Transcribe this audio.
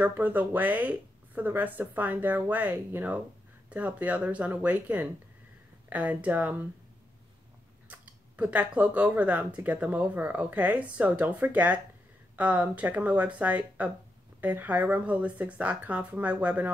Sherpa the way for the rest to find their way, you know, to help the others unawaken and put that cloak over them to get them over, okay? So don't forget, check out my website at higherrealmholistics.com for my webinar.